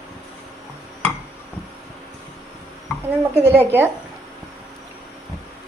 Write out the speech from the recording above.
ഇനി നമുക്കിതിലേക്ക്